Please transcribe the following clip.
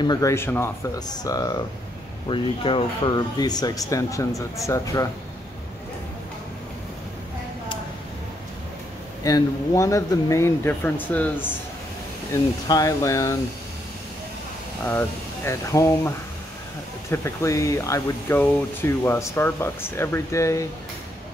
Immigration office where you go for visa extensions, etc. And one of the main differences in Thailand, at home, typically I would go to Starbucks every day.